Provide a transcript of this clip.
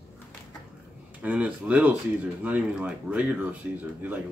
And then it's Little Caesars, not even like regular Caesar. He's like